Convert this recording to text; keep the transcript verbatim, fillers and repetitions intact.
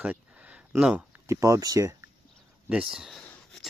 Ну, типа вообще десь.